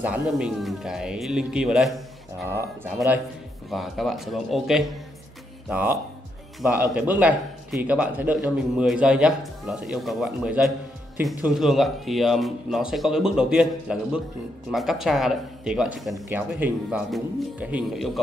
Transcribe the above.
Dán cho mình cái link key vào đây. Đó, dán vào đây và các bạn sẽ bấm OK. Đó. Và ở cái bước này thì các bạn sẽ đợi cho mình 10 giây nhá. Nó sẽ yêu cầu các bạn 10 giây. Thì thường thường ạ thì nó sẽ có cái bước đầu tiên là cái bước mã captcha đấy, thì các bạn chỉ cần kéo cái hình vào đúng cái hình nó yêu cầu.